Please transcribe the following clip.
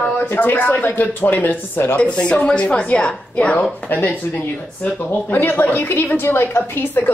It takes like a good 20 minutes to set up. It's so much fun. Yeah, yeah. You know? And then so then you set up the whole thing. And you could even do like a piece that goes.